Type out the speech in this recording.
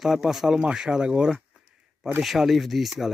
Vai passar o machado agora para deixar livre disso, galera.